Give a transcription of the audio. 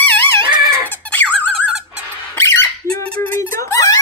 You want burrito?